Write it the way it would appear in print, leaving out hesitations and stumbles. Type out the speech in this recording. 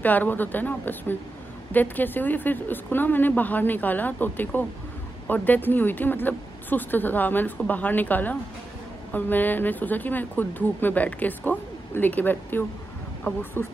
प्यार बहुत होता है ना आपस में। डेथ कैसे हुई? फिर उसको ना मैंने बाहर निकाला तोते को, और डेथ नहीं हुई थी, मतलब सुस्त सा था। मैंने उसको बाहर निकाला और मैंने सोचा कि मैं खुद धूप में बैठ के इसको लेके बैठती हूँ। अब वो सुस्त।